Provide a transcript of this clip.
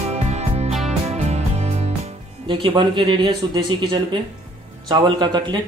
देखिए बन के रेडी है शुद्ध देसी किचन पे चावल का कटलेट।